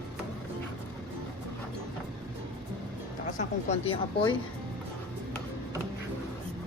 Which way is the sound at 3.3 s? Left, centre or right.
Left.